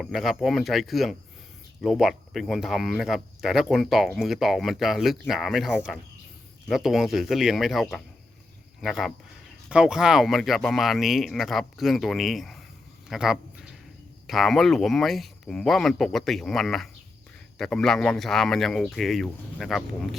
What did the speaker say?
นะครับ เพราะมันใช้เครื่อง robot เป็นคนทำนะครับ แต่ถ้าคนตอกมือตอกมันจะลึกหนาไม่เท่ากัน แล้วตัวหนังสือก็เรียงไม่เท่ากัน นะครับ คร่าวๆมันจะประมาณนี้นะครับ เครื่องตัวนี้ นะครับ ถามว่าหลวมไหมผมว่ามันปกติของมันนะ แต่กำลังวังชามันยังโอเคอยู่นะครับ ผม